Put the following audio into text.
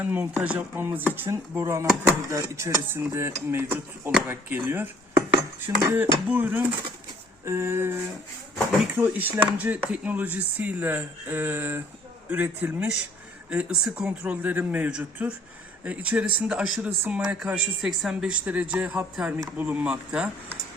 Montaj yapmamız için boru anahtarı da içerisinde mevcut olarak geliyor. Şimdi bu ürün mikro işlemci teknolojisiyle üretilmiş ısı kontrolleri mevcuttur. İçerisinde aşırı ısınmaya karşı 85 derece hap termik bulunmakta.